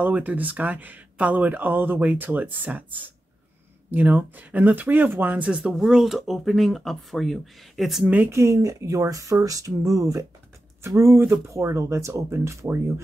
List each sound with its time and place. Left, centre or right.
0.0 s speech: right
5.5 s speech: centre
8.3 s speech: right
11.0 s speech: right